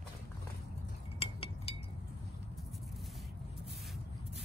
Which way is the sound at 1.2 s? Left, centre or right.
Centre.